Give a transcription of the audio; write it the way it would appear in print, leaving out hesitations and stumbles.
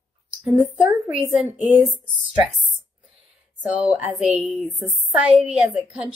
And the third reason is stress. So as a society, as a country,